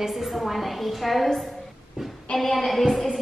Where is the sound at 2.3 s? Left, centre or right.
Centre.